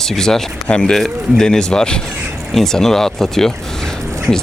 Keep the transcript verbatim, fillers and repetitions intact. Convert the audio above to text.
Güzel. Hem de deniz var. İnsanı rahatlatıyor. Biz